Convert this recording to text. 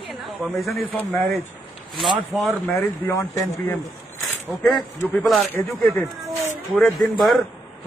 Permission is for marriage, not for marriage beyond 10 PM. Okay, you people are educated. पूरे दिन भर।